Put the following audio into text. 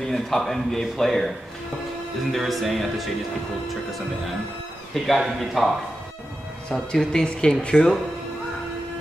Being a top NBA player. Isn't there a saying that the shadiest people trick us in the end? Hey guys, we need to talk. So two things came true.